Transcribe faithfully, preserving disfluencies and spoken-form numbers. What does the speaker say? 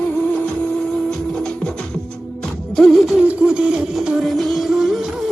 Duldul കുതിരപ്പുറമേറുന്നു.